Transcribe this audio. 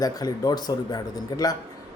ખાલી 150 રૂપિયા હાટું થઈને. કેટલા?